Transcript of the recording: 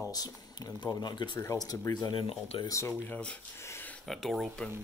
And probably not good for your health to breathe that in all day. So we have that door open.